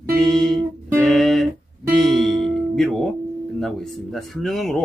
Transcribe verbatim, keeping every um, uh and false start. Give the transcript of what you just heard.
미, 레, 미, 미로 끝나고 있습니다. 삼연음으로.